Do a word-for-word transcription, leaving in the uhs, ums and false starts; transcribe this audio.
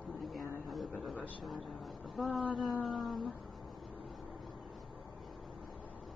And again, it has a bit of a shadow at the bottom.